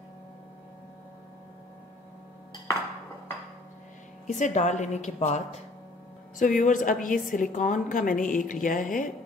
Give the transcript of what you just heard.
इसे डाल लेने के बाद सो व्यूअर्स, अब ये सिलिकॉन का मैंने एक लिया है।